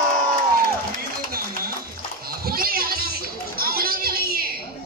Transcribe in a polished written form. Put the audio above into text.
تے آؤنا وی نہیں ہے۔